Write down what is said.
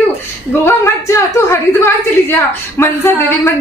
गोवा मत जा, तू हरिद्वार चली जा, मनसा देवी।